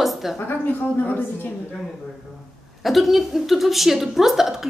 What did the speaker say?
А как мне холодной водой детей мыть? А тут, не, тут вообще, тут просто отключ.